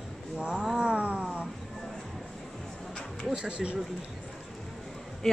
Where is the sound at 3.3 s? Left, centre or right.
Right.